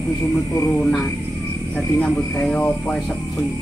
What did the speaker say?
Musume corona. Dadi nyambut gawe apa sepi.